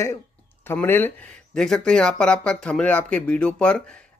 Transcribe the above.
Thumbnail देख सकते हैं यहाँ पर आपका थंबनेल आपके वीडियो पर।